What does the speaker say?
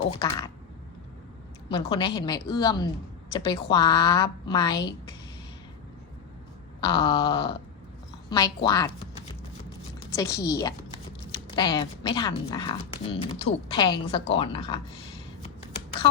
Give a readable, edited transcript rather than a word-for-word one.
โอกาส เหมือนคนนี้เห็นไหมเอื้อมจะไปคว้าไม้กวาด จะขี่อ่ะ แต่ไม่ทันนะคะถูกแทงซะก่อนนะคะ เข้า